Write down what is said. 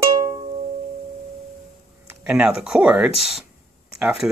And now the chords, after